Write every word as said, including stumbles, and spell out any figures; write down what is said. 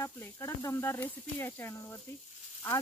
आपले कडक दमदार रेसिपी या चॅनलवरती. आज.